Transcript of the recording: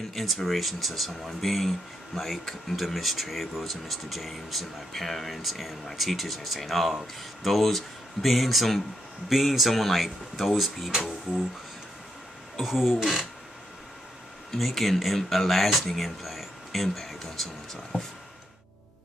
An inspiration to someone, being like the Miss Tragos and Mr. James and my parents and my teachers at St. Aug, those being someone like those people who make a lasting impact on someone's life.